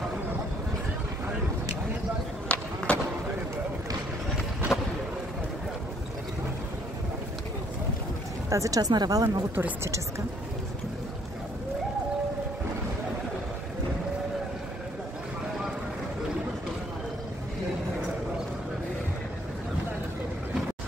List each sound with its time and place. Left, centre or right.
2.4 s run: centre
4.7 s a sound: centre
8.5 s a woman's voice: right